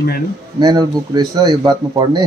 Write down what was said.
Manual book रहेछ यो बादमा पढ्ने।